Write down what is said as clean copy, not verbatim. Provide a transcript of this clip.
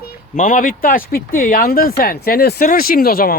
Mama bitti, aşk bitti. Yandın sen. Seni ısırır şimdi o zaman.